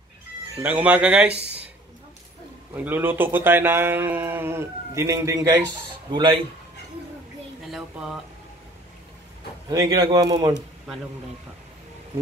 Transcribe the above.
Magandang umaga, guys. Magluluto po tayo ng dinengdeng, guys. Gulay. Hello po. Ano yung ginagawa mo, Mon? Malunggay po.